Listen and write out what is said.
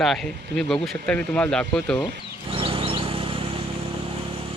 आहे. तुम्ही बघू शकता, मी तुम्हाला दाखवतो.